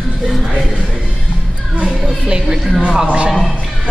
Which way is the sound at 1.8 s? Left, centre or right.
Centre.